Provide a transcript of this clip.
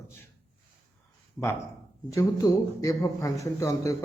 বা যেহেতু F of ফাংশনটি অন্তরীকরণ।